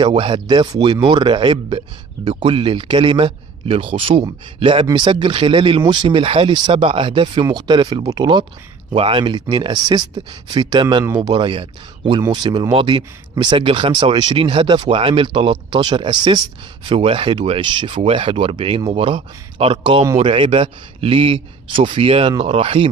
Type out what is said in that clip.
وهداف ومرعب بكل الكلمة للخصوم. لاعب مسجل خلال الموسم الحالي 7 أهداف في مختلف البطولات وعامل 2 assist في 8 مباريات، والموسم الماضي مسجل 25 هدف وعامل 13 assist في 41 مباراة. أرقام مرعبة لسفيان رحيمي.